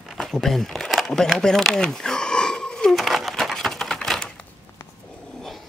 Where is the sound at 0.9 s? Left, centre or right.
Centre.